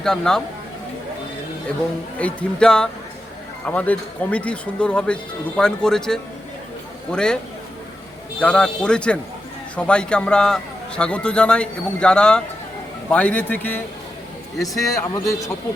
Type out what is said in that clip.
নাম এবং এই থিমটা আমাদের কমিটি সুন্দরভাবে রূপায়ণ করেছে, করে যারা করেছেন সবাইকে আমরা স্বাগত জানাই এবং যারা বাইরে থেকে এসে আমাদের।